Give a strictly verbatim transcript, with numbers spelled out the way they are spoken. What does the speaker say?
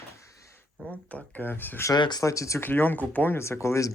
От таке. Ще я, кстати, цю клійонку помню, це колись.